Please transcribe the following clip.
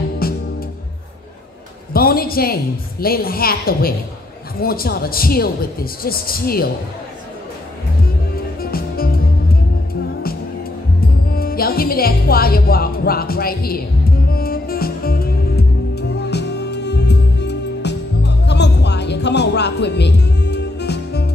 Boney James, Lalah Hathaway. I want y'all to chill with this. Just chill. Y'all give me that choir rock right here. Come on, come on, choir. Come on, rock with me.